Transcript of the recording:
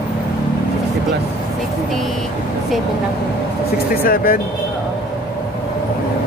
60 plus. 67 na po. 67? Oo.